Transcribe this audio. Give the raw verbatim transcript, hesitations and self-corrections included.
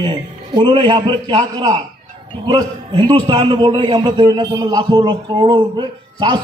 है। उन्होंने यहाँ पर क्या करा कि पूरा हिंदुस्तान में बोल रहे हैं कि अमृत योजना से लाखों करोड़ों रुपए सात।